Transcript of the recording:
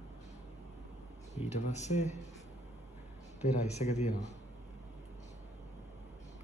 ඊට පස්සේ අපේ රයිස් එක තියෙනවා.